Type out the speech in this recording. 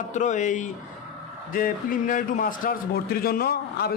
মাত্র এই যে preliminary to masters ভর্তির জন্য আবেদন।